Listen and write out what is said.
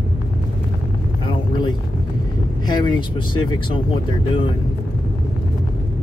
I don't really have any specifics on what they're doing.